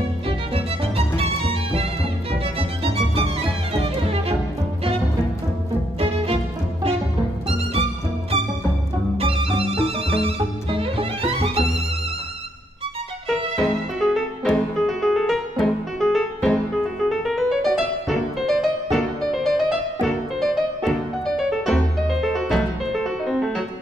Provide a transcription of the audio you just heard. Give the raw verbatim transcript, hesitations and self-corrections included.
(no speech)